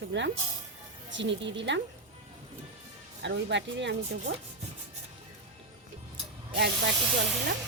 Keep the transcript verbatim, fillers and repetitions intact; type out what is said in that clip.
গ্রাম চিনি দিয়ে দিলাম। আর ওই বাটিরে আমি দেবো এক বাটি জল দিলাম।